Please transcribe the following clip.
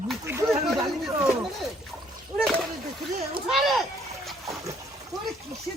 ওরে বাবারে, দেখি রে, উঠা রে। ওরে কিসের।